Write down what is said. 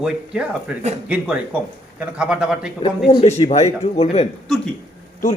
ওয়েটটা আপনার গেইন করে কম, কেন খাবার দাবারটা একটু কম। কোন দেশি ভাই একটু বলবেন? তুর্কি।